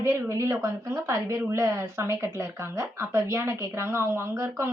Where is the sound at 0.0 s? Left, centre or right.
Right.